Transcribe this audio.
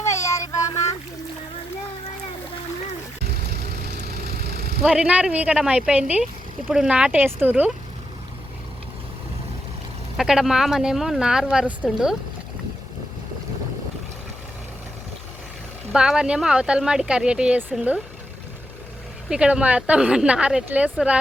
వయ్యారి బామ. వరి నారు వీకడం అయిపోయింది. ఇప్పుడు నాటేస్తుర్రు. అక్కడ మామనేమో నారు వరుస్తుండు, బావనేమో అవతల మాడి కర్రేట చేస్తుండు. ఇక్కడ మా అత్తమ్మ నారు ఎట్లేస్తురా.